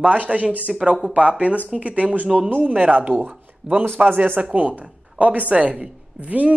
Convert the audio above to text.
Basta a gente se preocupar apenas com o que temos no numerador. Vamos fazer essa conta. Observe,